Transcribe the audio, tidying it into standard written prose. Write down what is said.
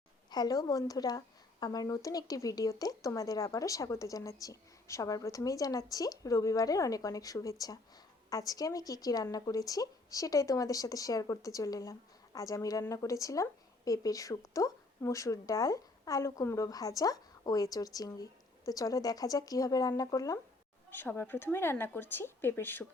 Hello বন্ধুরা, আমার নতুন একটি ভিডিওতে তোমাদের আবারও স্বাগত জানাচ্ছি। সবার প্রথমেই জানাচ্ছি রবিবারের অনেক অনেক শুভেচ্ছা। আজকে আমি কি কি রান্না করেছি সেটাই তোমাদের সাথে শেয়ার করতে চলে এলাম। আজ আমি রান্না করেছিলাম পেঁপের শুক্তো, মুসুর ডাল, আলু কুমড়ো ভাজা ও এঁচোড় চিংড়ি। তো চলো দেখা যাক কীভাবে রান্না করলাম। সবার প্রথমে রান্না করছি পেঁপের শুক্তো।